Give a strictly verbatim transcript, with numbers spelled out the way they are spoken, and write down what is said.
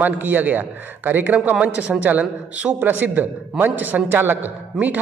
किया गया। कार्यक्रम का मंच संचालन सुप्रसिद्ध मंच संचालक मीठा।